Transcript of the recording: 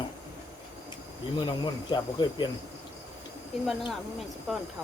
ฝีมือน้องม่อนแซ่บบ่เคยเปลี่ยน กินบ่เนื้อพ่อแม่สิป้อนเขา